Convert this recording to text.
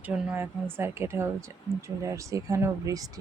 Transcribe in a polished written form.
জন্য এখন circuit house চলে আসছি, এখানেও বৃষ্টি।